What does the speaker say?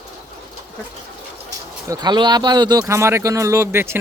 তো খালু আপাতত খামারে কোনো লোক দেখছি।